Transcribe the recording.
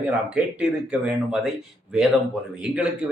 நாம் கேட்டிருக்க வேண்டும் அதை வேதம் போலவே. எங்களுக்கு.